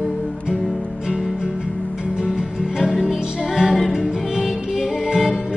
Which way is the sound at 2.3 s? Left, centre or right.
Centre.